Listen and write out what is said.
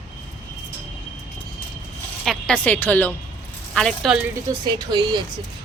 একটা সেট হলো, আরেকটা অলরেডি তো সেট হয়েই গেছে।